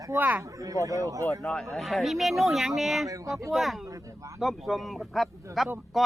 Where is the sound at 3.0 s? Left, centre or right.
Right.